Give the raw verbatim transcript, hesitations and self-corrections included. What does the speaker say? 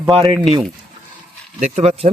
একবারে নিউ, দেখতে পাচ্ছেন।